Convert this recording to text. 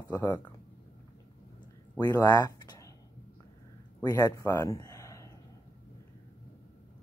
The hook. We laughed. We had fun.